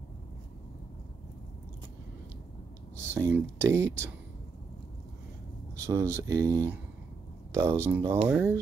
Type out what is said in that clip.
Same date. This was $1,000.